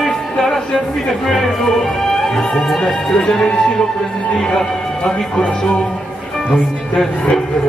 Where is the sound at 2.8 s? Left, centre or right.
Centre.